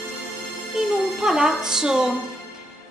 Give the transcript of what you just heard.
In un palazzo.